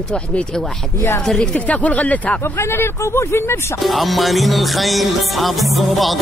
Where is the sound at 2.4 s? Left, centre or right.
Left.